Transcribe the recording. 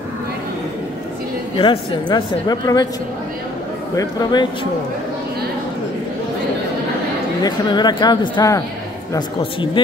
Gracias, gracias. Buen provecho. Buen provecho. Y déjeme ver acá donde están las cocineras.